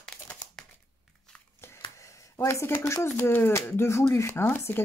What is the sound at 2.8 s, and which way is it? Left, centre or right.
Speech, left.